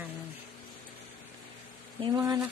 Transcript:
May mga